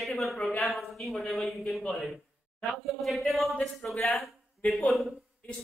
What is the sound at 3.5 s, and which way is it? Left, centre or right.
Speech, left.